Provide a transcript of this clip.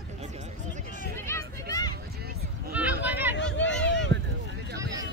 Okay.